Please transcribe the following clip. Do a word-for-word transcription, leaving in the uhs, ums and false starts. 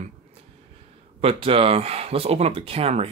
But uh, let's open up the camera.